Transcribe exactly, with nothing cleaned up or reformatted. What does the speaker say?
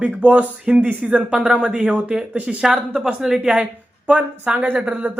Big boss Hindi season पंधरामध्ये हे होते. तशी शांत पर्सनॅलिटी आहे, पण सांगायचं ठरलं तर.